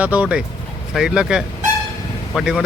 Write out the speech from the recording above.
ഇല്ലാത്തതുകൊണ്ടേ സൈഡിലൊക്കെ വണ്ടി കൊണ്ട്.